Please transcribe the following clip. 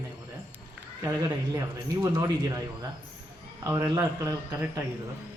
ಅವರೇ ಕೆಳಗಡೆ ಇಲ್ಲೇ ಅವರೇ. ನೀವು ನೋಡಿದ್ದೀರಾ ಇವಾಗ, ಅವರೆಲ್ಲ ಕರೆಕ್ಟಾಗಿದ್ರು.